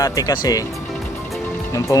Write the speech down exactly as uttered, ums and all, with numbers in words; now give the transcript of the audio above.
Dati kasi, nung